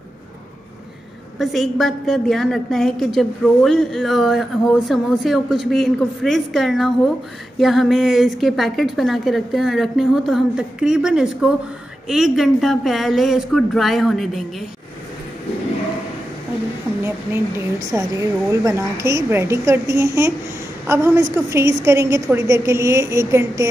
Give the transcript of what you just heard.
बस एक बात का ध्यान रखना है कि जब रोल हो, समोसे हो, कुछ भी इनको फ्रीज़ करना हो या हमें इसके पैकेट्स बना के रखने हो तो हम तकरीबन इसको 1 घंटा पहले इसको ड्राई होने देंगे। और हमने अपने ढेर सारे रोल बना के रेडी कर दिए हैं। अब हम इसको फ्रीज़ करेंगे थोड़ी देर के लिए, 1 घंटे।